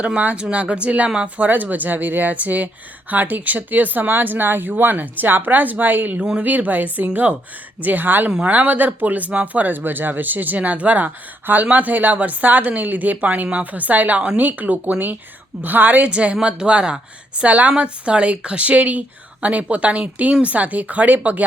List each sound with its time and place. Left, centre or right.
0.0 s a woman's voice: right
1.5 s speech: right
6.1 s speech: right
16.0 s a woman's voice: right